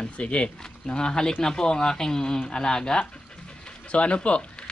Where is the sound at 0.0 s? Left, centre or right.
Left.